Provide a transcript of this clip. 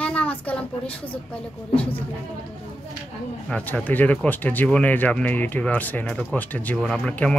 হ্যাঁ, নামাজ কালাম পড়ি, সুযোগ পাইলে করি, সুযোগ না পাইলে করি না। আচ্ছা, তো এই যে এত কষ্টের জীবনে যে আপনি ইউটিউবে আসছেন, এত কষ্টের জীবন আপনার কেমন?